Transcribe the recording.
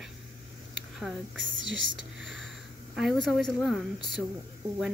Hugs. Just, I was always alone, so when